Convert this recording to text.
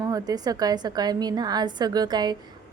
होते. सकाळी सकाळी मी ना आज सगळं काय.